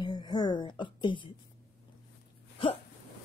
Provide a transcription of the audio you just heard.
Her a visit. Huh.